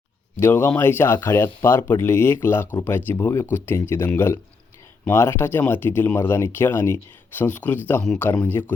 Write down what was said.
देऊळगाव माळीच्या आखाड्यात पार पडली 1 लाख रुपयाची भव्य कुस्त्यांची दंगल. महाराष्ट्राच्या मातीतील मर्दानी खेळ आणि संस्कृतीचा हुंकार म्हणजे.